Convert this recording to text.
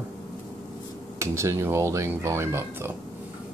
Continue holding volume up though.